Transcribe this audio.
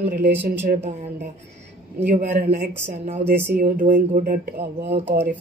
Relationship and you were an ex and now they see you doing good at work, or if